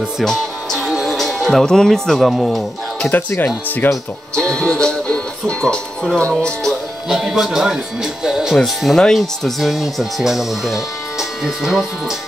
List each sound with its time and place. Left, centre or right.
0.2 s music: centre
3.1 s speech: left
4.4 s speech: centre
7.1 s speech: centre
8.5 s speech: centre